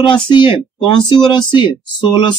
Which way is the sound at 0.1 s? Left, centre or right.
Centre.